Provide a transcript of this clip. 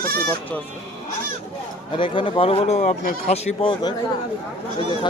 খাসি বাচ্চা আছে। আর এখানে ভালো ভালো আপনার খাসি পাওয়া যায়। এই যে।